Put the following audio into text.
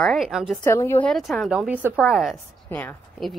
All right, I'm just telling you ahead of time. Don't be surprised. Now, if